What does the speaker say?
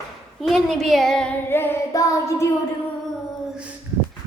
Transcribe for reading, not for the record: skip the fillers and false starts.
Yeni bir yere daha gidiyoruz.